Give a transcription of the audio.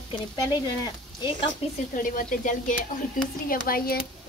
करें। पहले जो है एक आपी से थोड़े बहुत जल गए और दूसरी अब आई है।